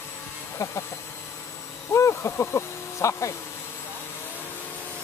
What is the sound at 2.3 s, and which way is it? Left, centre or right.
Speech, left.